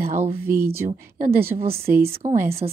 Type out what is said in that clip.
O vídeo, eu deixo vocês com essas.